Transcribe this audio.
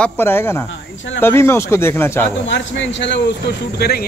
पर आएगा ना, हाँ, तभी मैं उसको देखना चाहूँगा। तो मार्च में इंशाल्लाह वो उसको शूट करेंगे।